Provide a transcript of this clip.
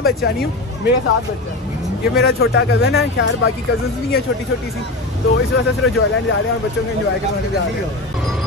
बच्चा नहीं हूँ, मेरे साथ बच्चा है, ये मेरा छोटा कज़न है। खैर बाकी कज़न्स भी हैं छोटी छोटी सी, तो इस वजह से सिर्फ जॉयलैंड जा रहे हैं और बच्चों को एंजॉय करवाने जा रहे हैं।